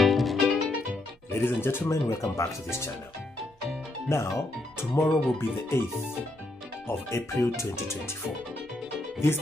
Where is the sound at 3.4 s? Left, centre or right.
Centre.